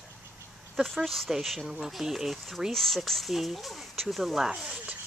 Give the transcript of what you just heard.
The first station will be a 360 to the left.